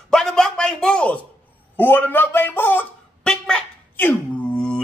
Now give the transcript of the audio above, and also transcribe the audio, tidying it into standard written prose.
By the Mukbang Bulls. Who are the Mukbang Bulls? Big Mac, you.